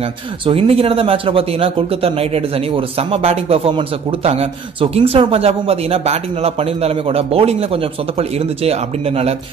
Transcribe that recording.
So இன்னைக்கு நடந்த மேட்ச்ல பார்த்தீங்கன்னா கொல்கத்தா நைட் ரைடர்ஸ் அணி ஒரு செம்ம பேட்டிங் பெர்ஃபார்மன்ஸை கொடுத்தாங்க. So Kings eleven பஞ்சாபும் பார்த்தீங்கன்னா பேட்டிங் நல்லா பண்ணியிருந்தாலுமே கூட பவுலிங்ல கொஞ்சம் சொதப்பல் இருந்துச்சு அப்படின்றனால.